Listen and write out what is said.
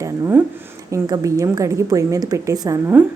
ఇంకా బియ్యం కడిగి పొయ్యి మీద పెట్టేశాను.